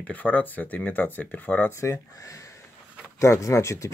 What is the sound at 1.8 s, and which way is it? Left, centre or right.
Speech, left.